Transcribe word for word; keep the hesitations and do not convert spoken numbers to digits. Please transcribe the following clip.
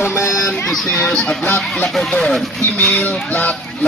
Gentlemen, this is a black Labrador, female black.